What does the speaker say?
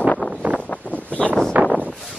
Yes.